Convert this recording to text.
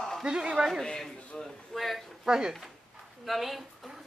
Did you eat right here? Where? Right here. Not me.